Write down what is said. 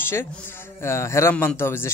হেরাম বানতে হবে, যে।